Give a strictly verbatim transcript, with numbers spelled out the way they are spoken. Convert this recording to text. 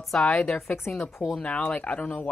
Outside, they're fixing the pool now. Like, I don't know why.